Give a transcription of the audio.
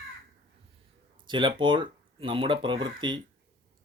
ചിലപ്പോൾ നമ്മുടെ പ്രവൃത്തി.